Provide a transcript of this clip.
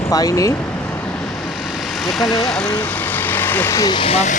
পাইনি। এখানে আমি একটি মাছ।